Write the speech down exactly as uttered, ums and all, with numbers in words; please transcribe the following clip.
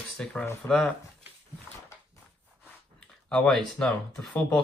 Stick around for that. Oh wait, no, the full box.